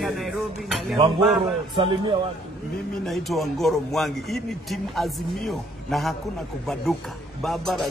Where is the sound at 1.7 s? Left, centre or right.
Centre.